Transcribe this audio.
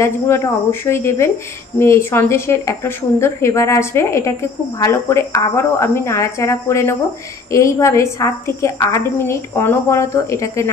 এলাচ গুঁড়োটা অবশ্যই দেবেন, সন্দেশের একটা সুন্দর ফ্লেভার আসবে। এটাকে খুব ভালো করে আবারও আমি নাড়াচাড়া করে নেব। এইভাবে 7 থেকে 8 মিনিট অনবরত এটাকে।